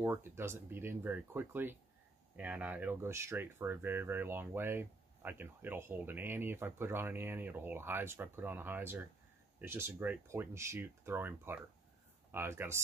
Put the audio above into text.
Fork, it doesn't beat in very quickly, and it'll go straight for a very, very long way. It'll hold an Annie if I put it on an Annie. It'll hold a hyzer if I put it on a hyzer. It's just a great point and shoot throwing putter. It's got a